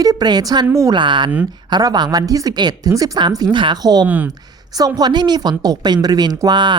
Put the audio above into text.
Depression มู่หลาน ระหว่างวันที่ 11 ถึง 13 สิงหาคม ส่งผลให้มีฝนตกเป็นบริเวณกว้าง